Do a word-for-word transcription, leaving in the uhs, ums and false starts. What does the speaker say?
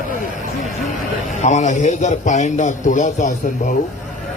आम्हाला हे जर पायंडा तोडायचा असेल भाऊ.